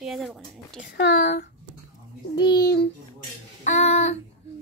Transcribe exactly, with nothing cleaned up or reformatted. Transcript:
D A.